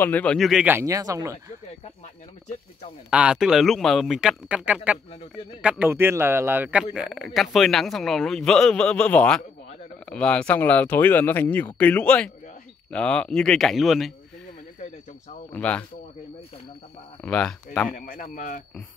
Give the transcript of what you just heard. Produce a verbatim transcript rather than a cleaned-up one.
Đấy bảo như cây cảnh nhá, xong rồi. Trước cắt mạnh nó mới chết bên trong này. À, tức là lúc mà mình cắt cắt cắt cắt lần đầu tiên đấy. Cắt đầu tiên là là cắt cắt phơi nắng xong rồi nó bị vỡ vỡ vỡ vỏ. Và xong là thối rồi nó thành như của cây lũa ấy. Đó, như cây cảnh luôn ấy. Thế nhưng mà những cây này trồng sau và cây mới trồng năm tám ba. Và tám mấy năm.